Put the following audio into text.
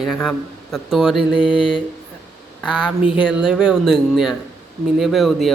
นะครับ แต่ตัวรีเลย์ มีแค่เลเวล1เนี่ย มีเลเวลเดียว